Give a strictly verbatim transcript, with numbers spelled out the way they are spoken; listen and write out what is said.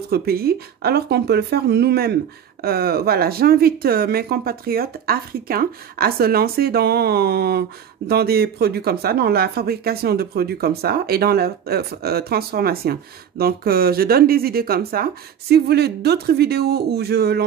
Pays, alors qu'on peut le faire nous-mêmes. Euh, voilà, j'invite euh, mes compatriotes africains à se lancer dans, dans des produits comme ça, dans la fabrication de produits comme ça et dans la euh, euh, transformation. Donc, euh, je donne des idées comme ça. Si vous voulez d'autres vidéos où je lance